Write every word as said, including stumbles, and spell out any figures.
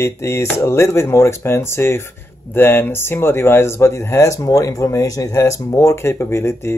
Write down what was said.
It is a little bit more expensive than similar devices, but it has more information, it has more capability.